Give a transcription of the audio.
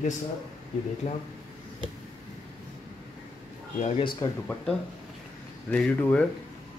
के साथ ये देख लें आप, ये आ गया इसका दुपट्टा, ready to where.